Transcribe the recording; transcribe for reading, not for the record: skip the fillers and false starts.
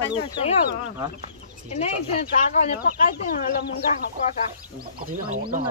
Hả? Này ta coi như có cái tiếng là muốn ra học qua sao?